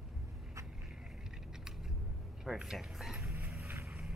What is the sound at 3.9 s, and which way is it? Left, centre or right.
Music, centre.